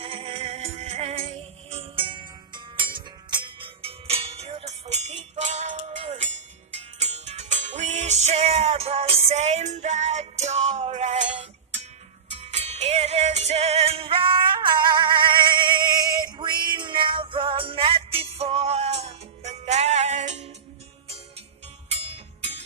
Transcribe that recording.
Beautiful people, we share the same back door, and it isn't right. We never met before, but then.